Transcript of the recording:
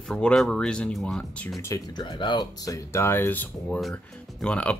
For whatever reason you want to take your drive out, say it dies, or you want to